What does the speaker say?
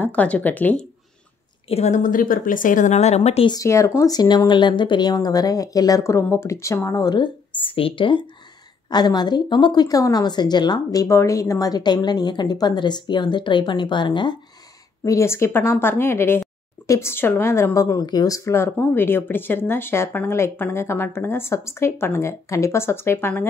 காஜு கட்லி. இது வந்து முந்திரி பருப்பில் செய்கிறதுனால ரொம்ப டேஸ்டியாக இருக்கும். சின்னவங்கள்லேருந்து பெரியவங்க வர எல்லாருக்கும் ரொம்ப பிடிச்சமான ஒரு ஸ்வீட்டு. அது மாதிரி ரொம்ப குயிக்காகவும் நாம் செஞ்சிடலாம். தீபாவளி இந்த மாதிரி டைமில் நீங்கள் கண்டிப்பாக அந்த ரெசிபியை வந்து ட்ரை பண்ணி பாருங்கள். வீடியோ ஸ்கிப் பண்ணாமல் பாருங்கள். இடையிடையே டிப்ஸ் சொல்லுவேன், அது ரொம்ப உங்களுக்கு யூஸ்ஃபுல்லாக இருக்கும். வீடியோ பிடிச்சிருந்தால் ஷேர் பண்ணுங்கள், லைக் பண்ணுங்கள், கமெண்ட் பண்ணுங்கள், சப்ஸ்கிரைப் பண்ணுங்கள். கண்டிப்பாக சப்ஸ்கிரைப் பண்ணுங்கள்.